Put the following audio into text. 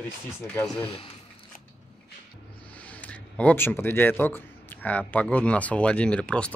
Трястись на газели. В общем, подведя итог, погода у нас во Владимире просто